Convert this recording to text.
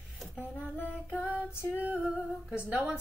And I let go too. Because no one's